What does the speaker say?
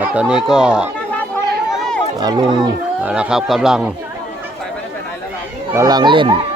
ตอนนี้ก็ ลุงนะครับกำลังเล่น